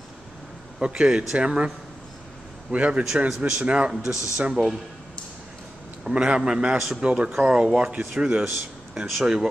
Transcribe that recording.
Okay, Tamara, we have your transmission out and disassembled. I'm going to have my master builder Carl walk you through this and show you what